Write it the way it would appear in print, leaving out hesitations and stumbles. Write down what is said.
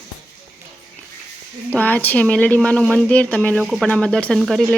તો આ છે મેલડીમાનું મંદિર. તમે લોકો પણ આમાં દર્શન કરી લે.